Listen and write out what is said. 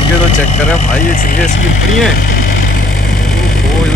ये तो चेक करें भाई, ये झींगे इसकी इतनी है।